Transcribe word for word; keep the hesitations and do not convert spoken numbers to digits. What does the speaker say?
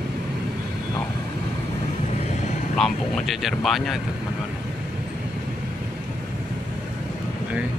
No. Lampu ngejejer banyak itu teman-teman. Oke.